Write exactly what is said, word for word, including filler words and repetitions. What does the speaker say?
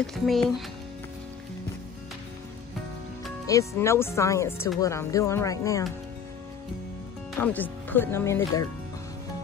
With me, it's no science to what I'm doing right now. I'm just putting them in the dirt.